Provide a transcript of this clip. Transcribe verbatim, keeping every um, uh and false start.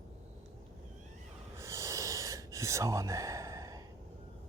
이상하네.